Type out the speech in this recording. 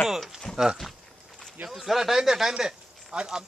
जरा टाइम दे, टाइम दे।